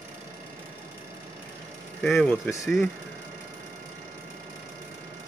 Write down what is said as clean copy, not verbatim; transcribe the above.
Okay, what we see.